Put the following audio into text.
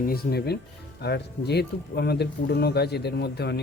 জিনিস নেবেন। আর যেহেতু আমাদের পুরনো গাছ, এদের মধ্যে অনেক।